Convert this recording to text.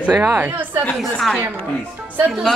Say hi. You know Seth is this camera. Peace. Seth.